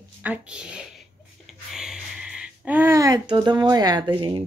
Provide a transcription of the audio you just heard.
Aqui. Ai, toda molhada, gente.